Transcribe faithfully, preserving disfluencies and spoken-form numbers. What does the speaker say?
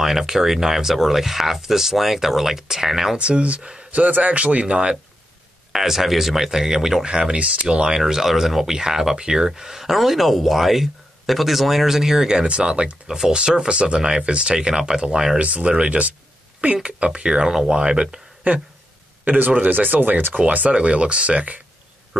I've carried knives that were like half this length, that were like ten ounces. So that's actually not as heavy as you might think. Again, we don't have any steel liners other than what we have up here. I don't really know why they put these liners in here. Again, it's not like the full surface of the knife is taken up by the liner. It's literally just bink up here. I don't know why, but eh, it is what it is. I still think it's cool. Aesthetically, it looks sick.